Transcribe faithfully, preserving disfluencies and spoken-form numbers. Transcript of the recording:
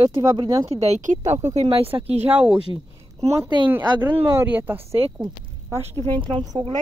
Eu tive a brilhante ideia, que tal que eu queimar isso aqui já hoje? Como tem, a grande maioria tá seco, acho que vai entrar um fogo legal.